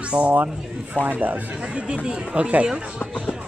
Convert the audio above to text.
Go on and find us. Have you did the Okay. video?